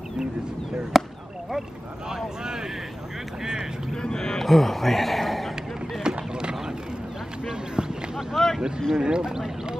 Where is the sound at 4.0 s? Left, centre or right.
Left.